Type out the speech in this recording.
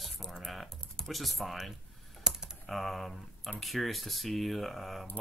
format, which is fine. I'm curious to see.